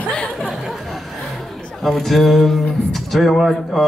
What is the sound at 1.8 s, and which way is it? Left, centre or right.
A man's voice, centre.